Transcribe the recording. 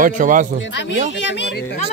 8 vasos. A mí y a mí.